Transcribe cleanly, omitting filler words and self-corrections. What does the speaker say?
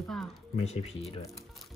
เปล่า ไม่ใช่ผีด้วย